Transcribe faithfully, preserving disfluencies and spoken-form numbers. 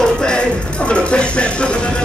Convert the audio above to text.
Bang. I'm gonna bang, bang, bang, bang, bang.